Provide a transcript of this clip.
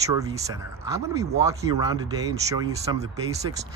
RV Center. I'm going to be walking around today and showing you some of the basics.